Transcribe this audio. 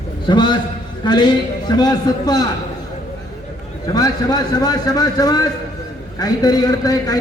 शबास काली, शबास सतपाल, शबास शबास शबास शबास शबास. काहीतरी घडतंय. काही.